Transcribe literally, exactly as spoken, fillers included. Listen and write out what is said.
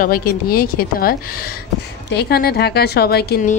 সবাইকে নিয়েই খেতে হয়। তো এখানে ঢাকায় সবাইকে নিয়ে।